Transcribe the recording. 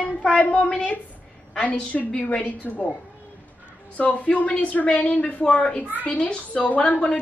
5 more minutes and it should be ready to go. So a few minutes remaining before it's finished. So what I'm going to